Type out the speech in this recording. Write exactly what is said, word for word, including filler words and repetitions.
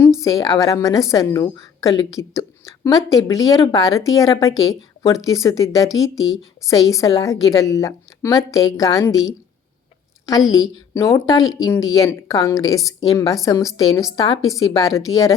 ಹಿಂಸೆ ಅವರ ಮನಸ್ಸನ್ನು ಕಲುಕಿತ್ತು. ಮತ್ತು ಬಿಳಿಯರು ಭಾರತೀಯರ ಬಗ್ಗೆ ವರ್ತಿಸುತ್ತಿದ್ದ ರೀತಿ ಸಹಿಸಲಾಗಿರಲಿಲ್ಲ. ಮತ್ತು ಗಾಂಧಿ ಅಲ್ಲಿ ನೇಟಾಲ್ ಇಂಡಿಯನ್ ಕಾಂಗ್ರೆಸ್ ಎಂಬ ಸಂಸ್ಥೆಯನ್ನು ಸ್ಥಾಪಿಸಿ ಭಾರತೀಯರ.